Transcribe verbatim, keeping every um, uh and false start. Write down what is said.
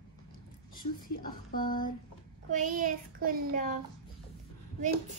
شو في أخبار؟ كويس كله. بنتي.